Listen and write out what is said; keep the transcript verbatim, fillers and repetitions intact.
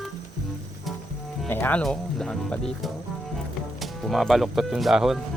Ayan oh, dami pa dito. Bumabaluktot yung dahon.